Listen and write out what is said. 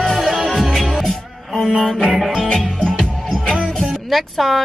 Next song.